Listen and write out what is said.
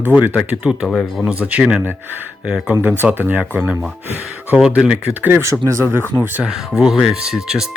Дворі, так і тут, але воно зачинене, конденсата ніякого нема. Холодильник відкрив, щоб не задихнувся. Вугли всі чисті.